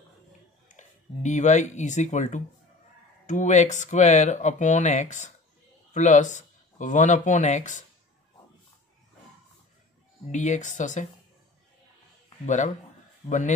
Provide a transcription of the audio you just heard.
Dy is equal to two x square upon x plus one upon x dx થશે, બરાબર? બંને.